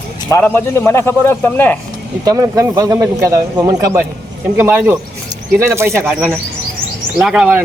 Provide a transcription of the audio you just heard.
મારા મજૂરની મને ખબર હોય કે તમને? એ તમે ભલે ગમે એટલું કહેતા હોય, પણ મને ખબર છે. કેમ કે મારે જો કેટલાના પૈસા કાઢવાના, લાકડાવાળા.